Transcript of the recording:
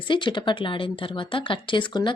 చిటపట్లాడిన తర్వాత కట్ చేసుకున్న